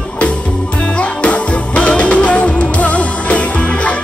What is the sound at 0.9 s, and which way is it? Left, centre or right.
Music, left.